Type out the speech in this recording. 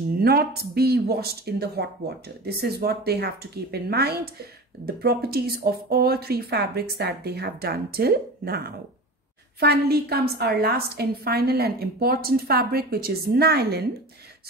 Not be washed in the hot water. This is what they have to keep in mind, the properties of all three fabrics that they have done till now. Finally comes our last and final and important fabric, which is nylon.